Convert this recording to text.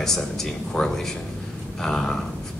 17 correlation.